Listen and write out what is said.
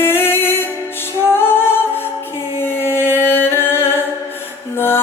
기는.